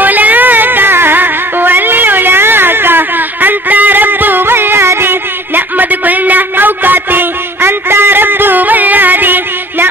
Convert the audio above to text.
أنت رب والذي نأمد كلنا أوقاتي، أنت رب والذي.